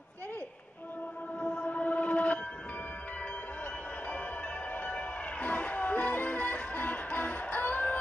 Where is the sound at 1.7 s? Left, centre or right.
Left.